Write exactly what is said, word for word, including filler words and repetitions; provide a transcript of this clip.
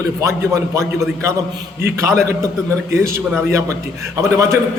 ഭാഗ്യവാനും ഭാഗ്യവതി. കാരണം ഈ കാലഘട്ടത്തിൽ നിനക്ക് യേശുവിനെ അറിയാൻ പറ്റി, അവന്റെ വചനത്തിൽ.